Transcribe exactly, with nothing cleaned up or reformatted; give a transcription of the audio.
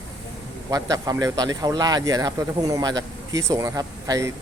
วัดจากความเร็วตอนที่เขาล่าเหยื่อนะครับเขาจะพุ่งลงมาจากที่สูงนะครับ ใคร